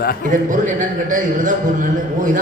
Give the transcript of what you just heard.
இதன் பொருள் என்னன்னு கேட்டால் இவர் தான் பொருள். ஓ, இதான்.